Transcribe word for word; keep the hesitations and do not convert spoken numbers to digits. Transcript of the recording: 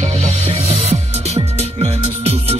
Menace to.